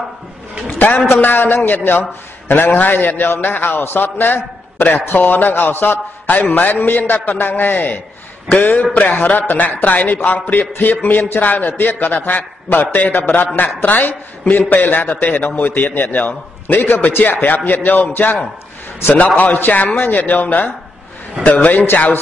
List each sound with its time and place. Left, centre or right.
0.7 s a man's voice: left
1.0 s a man's voice: left
2.7 s a man's voice: left